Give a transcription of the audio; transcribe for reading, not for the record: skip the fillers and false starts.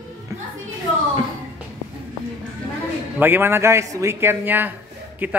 Bagaimana guys weekendnya? Kita